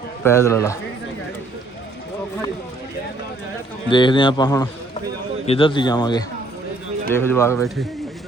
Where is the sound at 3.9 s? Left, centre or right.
Centre.